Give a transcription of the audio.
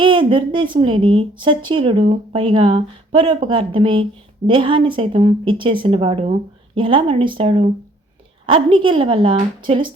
ఏ దురుద్దేశం లేని సచ్చీలుడు, పైగా పరోపకార్థమే దేహాన్ని సైతం ఇచ్చేసిన వాడు ఎలా మరణిస్తాడు? అగ్నికీళ్ళ వల్ల.